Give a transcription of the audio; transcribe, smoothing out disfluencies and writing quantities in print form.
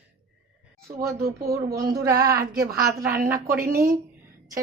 শুভ দুপুর বন্ধুরা, আজকে ভাত রান্না করিনি।